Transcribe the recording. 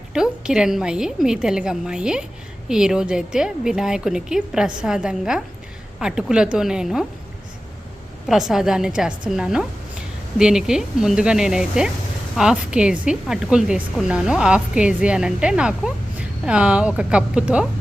To Kiranmayi, మీ తెలుగు అమ్మాయి. ఈరోజైతే వినాయకునికి ప్రసాదంగా అటుకులతో నేను ప్రసాదాన్ని చేస్తున్నాను. దీనికి ముందుగా నేనైతే హాఫ్ కేజీ అటుకులు తీసుకున్నాను. హాఫ్ కేజీ అని అంటే నాకు ఒక కప్పుతో.